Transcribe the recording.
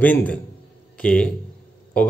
के।